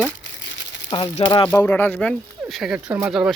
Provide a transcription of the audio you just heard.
আর যারা বাউরাট আসবেন, শেখেরচর মাজার।